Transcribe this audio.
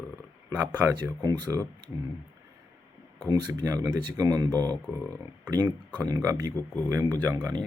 라파죠. 공습이냐. 그런데 지금은 뭐 그 블링컨인가 미국 그 외무장관이.